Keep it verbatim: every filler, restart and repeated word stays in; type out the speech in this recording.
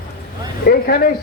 এইখানে।